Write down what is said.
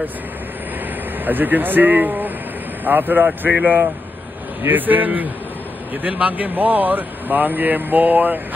As you can see, after our trailer, Ye Dil Maange More. Maange More.